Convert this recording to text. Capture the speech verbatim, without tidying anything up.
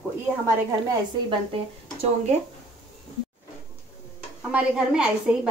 ये हमारे घर में ऐसे ही बनते हैं चोंगे, हमारे घर में ऐसे ही।